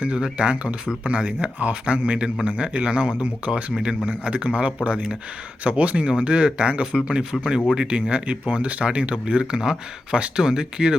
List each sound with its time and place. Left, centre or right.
0.0 s speech: right